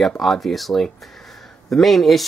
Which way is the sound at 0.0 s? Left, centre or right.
Centre.